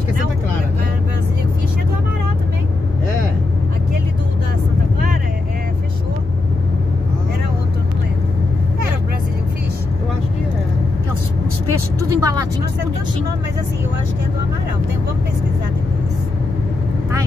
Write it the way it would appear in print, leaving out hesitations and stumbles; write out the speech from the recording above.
Que é Santa Clara, né? Brazilian Fish é do Amaral também. É. Aquele da Santa Clara fechou. Ah. Era outro, eu não lembro. Era o Brazilian Fish? Eu acho que é. Tem uns peixes tudo embaladinho, tudo Nossa, é tanto bonitinho. nome, mas assim, eu acho que é do Amaral. Vamos pesquisar depois. Ai.